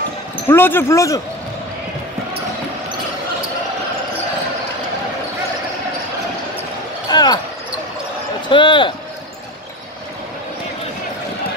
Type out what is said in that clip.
불러줘, 불러줘. 아, 그렇지.